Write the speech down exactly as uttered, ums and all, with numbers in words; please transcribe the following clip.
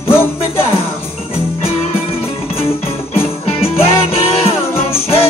Broke me down. Standing on shaky.